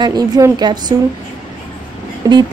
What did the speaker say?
Evion capsule.